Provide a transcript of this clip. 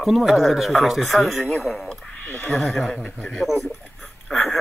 この前動画で紹介したやつ。 32本もむき出しで入ってるやつ。